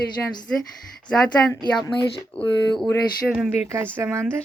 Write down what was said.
Vereceğim size. Zaten yapmaya uğraşıyorum birkaç zamandır.